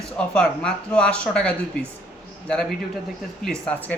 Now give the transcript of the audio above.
Offer মাত্র 800 টাকা দুই পিস। যারা ভিডিওটা দেখতে প্লিজ সাবস্ক্রাইব।